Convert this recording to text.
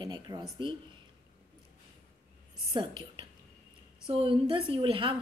Across the circuit. So in this you will have